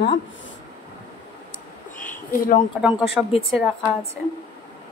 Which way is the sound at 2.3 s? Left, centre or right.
Left.